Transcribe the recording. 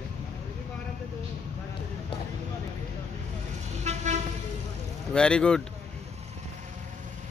Very good.